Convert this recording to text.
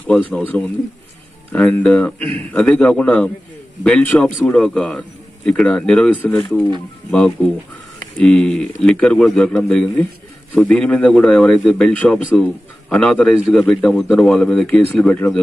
చేసుకోవాల్సిన అవసరం ఉంది. అండ్ అదే కాకుండా బెల్ట్ షాప్స్ కూడా ఒక ఇక్కడ నిర్వహిస్తున్నట్టు మాకు ఈ లిక్కర్ కూడా దొరకడం జరిగింది. సో దీని మీద కూడా ఎవరైతే belt shops unauthorised గా పెట్టి అమ్ముతున్నారో వాళ్ళ మీద కేసులు పెట్టడం.